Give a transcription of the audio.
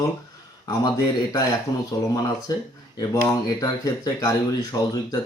আমাদের এটা এখনো চলমান আছে এবং এটার ক্ষেত্রে কারিগরি সহযোগিতা।